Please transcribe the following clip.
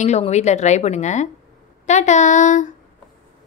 நீங்களும் உங்கள் வீட்டில் ட்ரை பண்ணுங்கள். டாட்டா.